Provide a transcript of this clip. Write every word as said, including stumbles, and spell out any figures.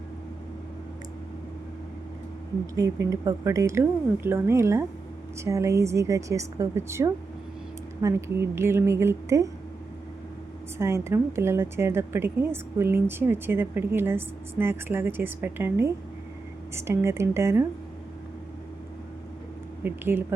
ఇడ్లీ పిండి పకోడీలు ఇంట్లోనే ఇలా చాలా ఈజీగా చేసుకోవచ్చు. మనకి ఇడ్లీలు మిగిలితే సాయంత్రం పిల్లలు వచ్చేటప్పటికి, స్కూల్ నుంచి వచ్చేటప్పటికి ఇలా స్నాక్స్ లాగా చేసి పెట్టండి, ఇష్టంగా తింటారు. ఇడ్లీలు.